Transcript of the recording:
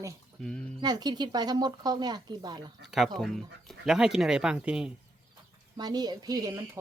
อืม น่าคิดไปทั้งหมดคอกเนี่ยกี่บาทล่ะ ครับผม แล้วให้กินอะไรบ้างที่นี่ มานี่พี่เห็นมันผ